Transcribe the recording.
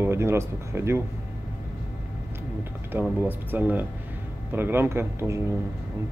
Один раз только ходил. Вот у капитана была специальная программка, тоже он.